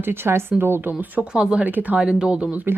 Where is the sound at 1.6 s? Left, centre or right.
Right.